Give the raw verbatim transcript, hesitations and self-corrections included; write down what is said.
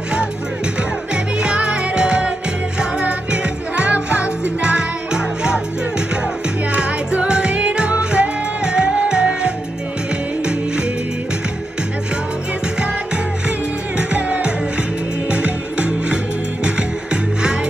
Baby, I don't need all of you to have fun tonight. Yeah, I don't need no money as long as I can feel the beat. I